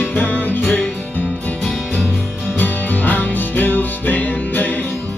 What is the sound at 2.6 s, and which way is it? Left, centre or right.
Music, left.